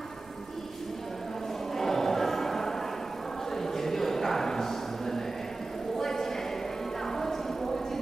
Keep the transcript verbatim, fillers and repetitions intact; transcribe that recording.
哦，这以前就有大理石了呢。国外进来的味道。